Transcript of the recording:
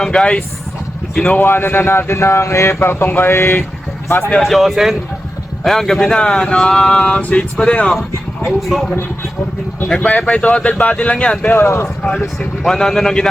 Guys, kinukuha na natin ng EFR tong kay Master Josen. Ayan, gabi na, naka-shades pa din, oh. Nagpa-FI throttle body lang yan, pero kung ano-ano nang ginagawa.